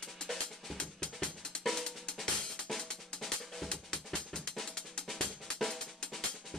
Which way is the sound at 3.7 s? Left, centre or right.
Left.